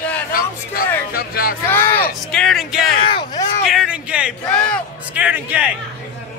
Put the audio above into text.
No, I'm scared. Come jog. Scared and gay. Scared and gay, bro. Scared and gay.